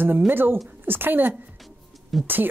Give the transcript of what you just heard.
In the middle, it's kind of teetering.